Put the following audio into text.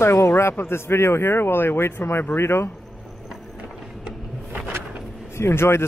I will wrap up this video here while I wait for my burrito. If you enjoyed this